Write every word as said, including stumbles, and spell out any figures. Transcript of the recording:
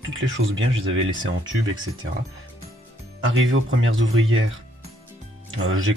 Toutes les choses bien, je les avais laissées en tube, et cetera. Arrivé aux premières ouvrières, euh, j'ai